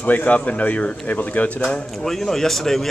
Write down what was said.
Wake up and know you were able to go today? Well, you know, yesterday we